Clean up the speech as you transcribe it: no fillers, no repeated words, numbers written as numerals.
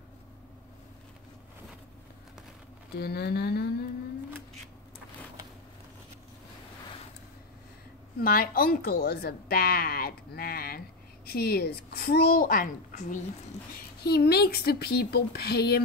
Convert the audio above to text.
My uncle is a bad man. He is cruel and greedy. He makes the people pay him.